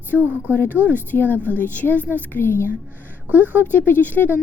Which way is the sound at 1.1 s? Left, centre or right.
Left.